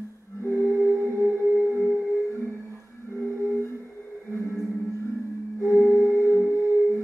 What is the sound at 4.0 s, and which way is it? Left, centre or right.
Music, left.